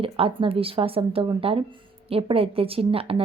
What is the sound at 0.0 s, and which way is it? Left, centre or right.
A woman's voice, right.